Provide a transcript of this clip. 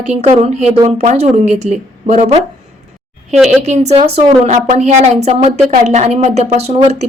Marking करून हे दोन पॉईंट जोडून घेतले, बरोबर. हे 1 इंच सोडून आपण ह्या लाईनचा मध्य काढला आणि मध्यापासून वरती.